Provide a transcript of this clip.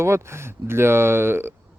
Вт для.